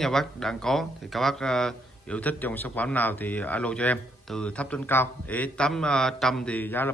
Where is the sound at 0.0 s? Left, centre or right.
Centre.